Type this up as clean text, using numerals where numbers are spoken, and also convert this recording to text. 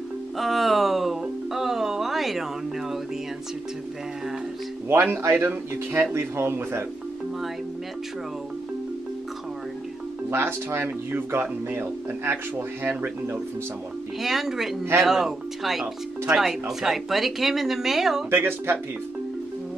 Oh, I don't know the answer to that. One item you can't leave home without. My Metro card. Last time you've gotten mail, an actual handwritten note from someone. Handwritten, no. Typed. Oh, typed, okay. Typed. But it came in the mail. Biggest pet peeve.